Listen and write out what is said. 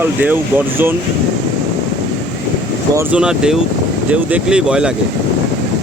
ঢেউ গর্জন, গর্জন আর ঢেউ, ঢেউ দেখলেই ভয় লাগে।